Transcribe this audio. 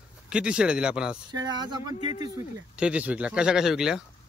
किती शेळ्या दिल्या आपण आज? शेळ्या आज आपण 33 विकल्या. 33 विकल्या. कशा कशा विकल्या?